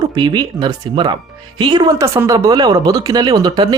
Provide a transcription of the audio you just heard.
PV Narasimha Rao. ಹೀಗಿರುವಂಥ ಸಂದರ್ಭದಲ್ಲಿ ಅವರ ಬದುಕಿನಲ್ಲಿ ಒಂದು ಟರ್ನಿಂಗ್.